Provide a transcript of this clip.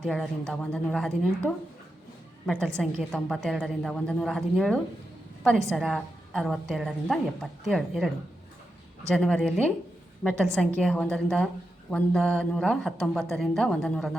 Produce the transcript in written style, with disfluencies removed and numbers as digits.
7ರಿಂದ 118, ಮೆಟ್ಟಲ್ ಸಂಖ್ಯೆ 92ರಿಂದ 117, ಪರಿಸರ 62ರಿಂದ 72. ಜನವರಿಯಲ್ಲಿ ಮೆಟ್ಟಲ್ ಸಂಖ್ಯೆ 1ರಿಂದ 119ರಿಂದ 100.